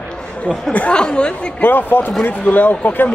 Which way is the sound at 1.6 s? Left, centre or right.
Left.